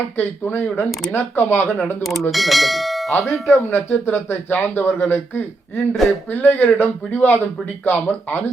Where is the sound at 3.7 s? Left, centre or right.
Left.